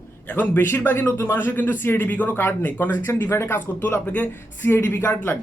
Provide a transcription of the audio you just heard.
এখন বেশিরভাগই নতুন মানুষের কিন্তু সিআইডিবি কোনো কার্ড নেই। কনস্ট্রাকশন ডিপার্টমেন্টে কাজ করতে হলে আপনাকে সিআইডিবি কার্ড লাগবে।